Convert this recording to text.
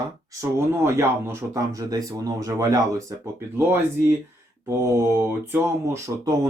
Що воно явно, що там вже десь воно вже валялося по підлозі, по цьому, що то.